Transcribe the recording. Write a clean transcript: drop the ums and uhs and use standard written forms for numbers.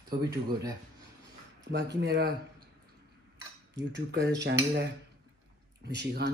तो भी to good है। बाकी मेरा यूट्यूब का जो चैनल है मिशी खान।